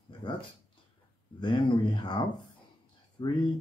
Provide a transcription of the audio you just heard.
Like that. Then we have 3